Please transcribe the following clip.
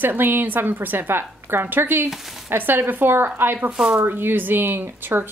Lean, 7% fat ground turkey. I've said it before, I prefer using turkey.